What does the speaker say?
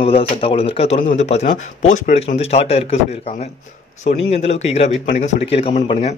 தகவல் வந்திருக்கு. தொடர்ந்து வந்து பார்த்தீங்கன்னா போஸ்ட் ப்ரொடக்ஷன் வந்து ஸ்டார்ட் ஆயிருக்கு சொல்லியிருக்காங்க. ஸோ நீங்கள் எந்த அளவுக்கு ஈகராக வெயிட் பண்ணுங்கன்னு சொல்லிட்டு கீழே கமெண்ட் பண்ணுங்கள்.